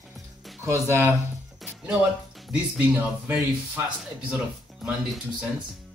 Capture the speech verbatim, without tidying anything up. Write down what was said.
Because, uh, you know what? This being our very first episode of Monday Two Cents.